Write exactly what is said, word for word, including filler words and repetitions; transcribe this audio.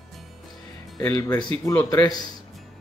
El versículo tres.